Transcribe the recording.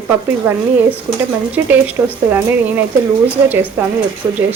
పప్పు ఇవన్నీ వేసుకుంటే మంచి టేస్ట్ వస్తుందండి. నేనైతే లూజ్గా చేస్తాను ఎప్పుడు.